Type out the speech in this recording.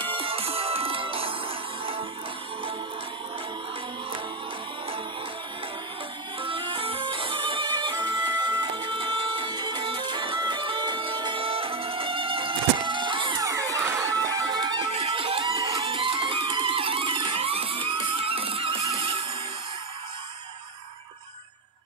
(no speech)